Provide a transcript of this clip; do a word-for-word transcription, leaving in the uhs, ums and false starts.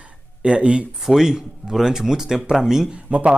É, e foi, durante muito tempo, para mim, uma palavra.